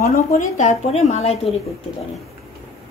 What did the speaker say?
ঘন করে তারপরে মালাই তৈরি করতে পারেন।